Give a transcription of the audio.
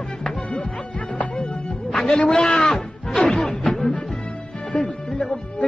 Tanggalin mo na!